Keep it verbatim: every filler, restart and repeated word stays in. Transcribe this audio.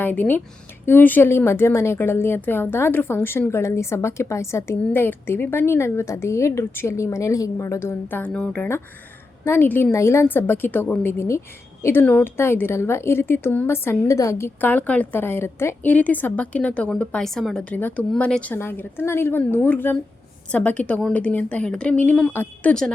ಇದ್ದೀನಿ. ಯೂಶ್ವಲಿ ಮದುವೆ ಮನೆಗಳಲ್ಲಿ ಅಥವಾ ಯಾವುದಾದ್ರೂ ಫಂಕ್ಷನ್ಗಳಲ್ಲಿ ಸಬ್ಬಕ್ಕಿ ಪಾಯಸ ತಿಂದೇ ಇರ್ತೀವಿ. ಬನ್ನಿ, ನಾವಿವತ್ತು ಅದೇ ರುಚಿಯಲ್ಲಿ ಮನೇಲಿ ಹೇಗೆ ಮಾಡೋದು ಅಂತ ನೋಡೋಣ. ನಾನಿಲ್ಲಿ ನೈಲಾನ್ ಸಬ್ಬಕ್ಕಿ ತೊಗೊಂಡಿದ್ದೀನಿ. ಇದು ನೋಡ್ತಾ ಇದ್ದೀರಲ್ವ, ಈ ರೀತಿ ತುಂಬ ಸಣ್ಣದಾಗಿ ಕಾಳು ಕಾಳು ಥರ ಇರುತ್ತೆ. ಈ ರೀತಿ ಸಬ್ಬಕ್ಕಿನ ತೊಗೊಂಡು ಪಾಯಸ ಮಾಡೋದ್ರಿಂದ ತುಂಬಾ ಚೆನ್ನಾಗಿರುತ್ತೆ. ನಾನಿಲ್ಲಿ ಒಂದು ನೂರು ಗ್ರಾಮ್ ಸಬ್ಬಕ್ಕಿ ತೊಗೊಂಡಿದ್ದೀನಿ ಅಂತ ಹೇಳಿದ್ರೆ ಮಿನಿಮಮ್ ಹತ್ತು ಜನ.